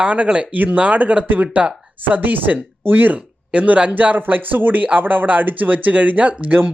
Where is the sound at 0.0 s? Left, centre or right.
Right.